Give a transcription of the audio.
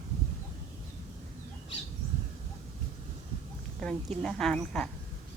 กำลังกินอาหารค่ะ